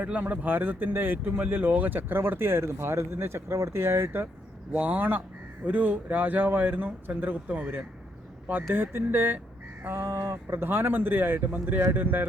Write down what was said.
നമ്മുടെ ഭാരതത്തിന്റെ ഏറ്റവും വലിയ ലോക ചക്രവർത്തിയായിരുന്നു. ഭാരതത്തിന്റെ ചക്രവർത്തിയായിട്ട് വാണ ഒരു രാജാവായിരുന്നു ചന്ദ്രഗുപ്ത മൗര്യൻ. അപ്പോൾ അദ്ദേഹത്തിന്റെ പ്രധാനമന്ത്രിയായിട്ട് മന്ത്രിയായിട്ട് ഉണ്ടായിരുന്ന.